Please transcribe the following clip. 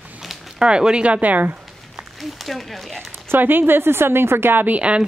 All right, what do you got there? I don't know yet. So I think this is something for Gabby and